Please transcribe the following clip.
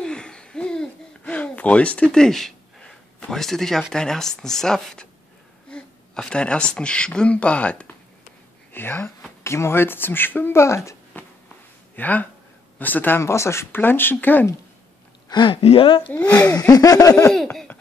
Freust du dich? Freust du dich auf deinen ersten Saft? Auf deinen ersten Schwimmbad? Ja? Gehen wir heute zum Schwimmbad. Ja? Wirst du da im Wasser splanschen können? Ja?